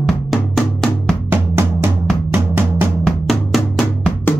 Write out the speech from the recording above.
(no speech)